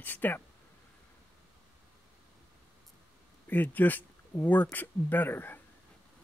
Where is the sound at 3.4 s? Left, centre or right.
Left.